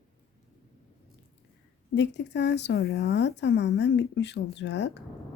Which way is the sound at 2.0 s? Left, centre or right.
Left.